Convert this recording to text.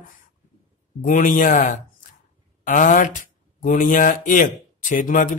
ગુણ્યા 8 ગુણ્યા 1 છેદમાં.